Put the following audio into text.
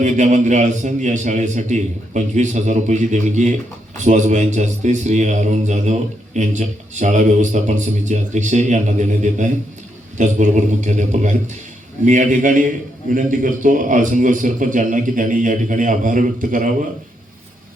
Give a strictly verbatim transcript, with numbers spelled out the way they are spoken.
विद्यामंदिर आळसंद या शाळेसाठी पंचवीस हजार रुपयाची देणगी सुहासभाई यांच्या हस्ते श्री अरुण जाधव यांच्या शाळा व्यवस्थापन समितीचे अध्यक्ष यांना देण्यात येत आहे. त्याचबरोबर मुख्याध्यापक आहेत. मी या ठिकाणी विनंती करतो आळसंदगाव सरपंच यांना की त्यांनी या ठिकाणी आभार व्यक्त करावं.